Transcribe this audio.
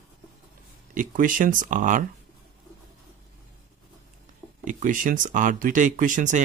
Equations are दुईटा equation छ।